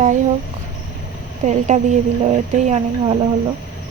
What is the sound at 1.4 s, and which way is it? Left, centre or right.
Speech, right.